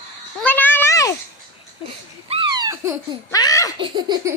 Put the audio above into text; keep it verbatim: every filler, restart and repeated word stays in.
มึงไปนอนเลย มา